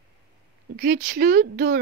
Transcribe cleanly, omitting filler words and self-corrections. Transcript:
Güçlü.